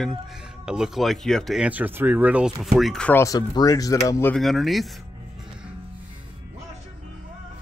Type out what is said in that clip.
I look like you have to answer 3 riddles before you cross a bridge that I'm living underneath.